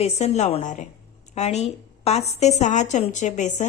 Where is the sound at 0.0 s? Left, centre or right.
Left.